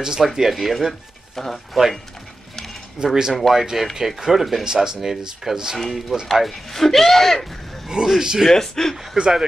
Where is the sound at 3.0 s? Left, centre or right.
Centre.